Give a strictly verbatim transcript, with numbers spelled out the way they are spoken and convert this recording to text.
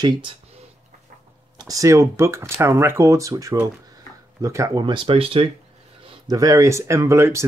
Sheet, sealed book of town records, which we'll look at when we're supposed to, the various envelopes.